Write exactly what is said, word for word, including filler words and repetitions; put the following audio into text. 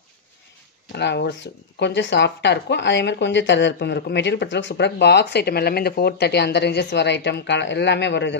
நல்லா ஒரு கொஞ்சம் சாஃப்டாக இருக்கும். அதே மாதிரி கொஞ்சம் தரதரப்பும் இருக்கும். மெட்டீரியல் பொறுத்தளவுக்கு சூப்பராக. பாக்ஸ் ஐட்டம் எல்லாமே இந்த ஃபோர் தேர்ட்டி அந்த ரேஞ்சஸ் வர ஐட்டம் கல எல்லாமே வரும். இதில்.